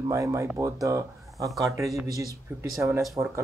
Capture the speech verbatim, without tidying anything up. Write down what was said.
My, my both the uh, cartridges, which is fifty-seven S for color.